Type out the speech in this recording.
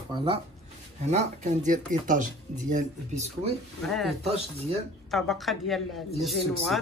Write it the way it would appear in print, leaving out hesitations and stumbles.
Voilà، هنا كندير étage ديال ال biscuit، étage ديال طبقه ديال الجينواز.